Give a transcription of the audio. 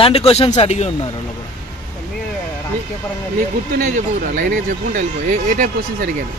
ఎలాంటి క్వశ్చన్స్ అడిగి ఉన్నారు లోపల? నీకు గుర్తునే చెప్పు, లైన్గా చెప్పుకుంటూ వెళ్ళిపో. ఏ టైప్ క్వశ్చన్స్ అడిగారు?